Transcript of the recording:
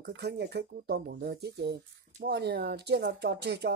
Khawb khawb nyiaj khawb kub tau npaum ntawd thiab ces muab ob niag tsiaj no tso tseg tso.